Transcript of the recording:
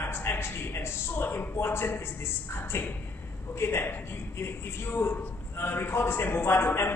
Actually, and so important is this cutting. Okay, that if you recall this name, Movado,